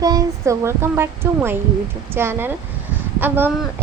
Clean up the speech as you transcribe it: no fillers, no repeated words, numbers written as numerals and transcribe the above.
Guys, welcome back to my YouTube channel. അപ്പം.